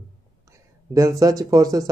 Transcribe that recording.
Then such forces.